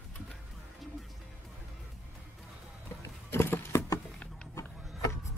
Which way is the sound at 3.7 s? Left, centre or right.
Left.